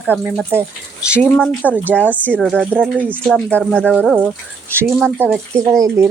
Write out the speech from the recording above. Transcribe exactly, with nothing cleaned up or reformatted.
ಕಮ್ಮಿ ಮತ್ತು ಶ್ರೀಮಂತರು ಜಾಸ್ತಿ ಇರೋದು. ಅದರಲ್ಲೂ ಇಸ್ಲಾಂ ಧರ್ಮದವರು ಶ್ರೀಮಂತ ವ್ಯಕ್ತಿಗಳೇ ಇಲ್ಲಿ.